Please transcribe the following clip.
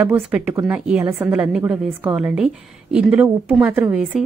వడబోసి పెట్టుకున్న ఈ అలసందలన్నీ కూడా వేసుకోవాలండి. ఇందులో ఉప్పు మాత్రం వేసి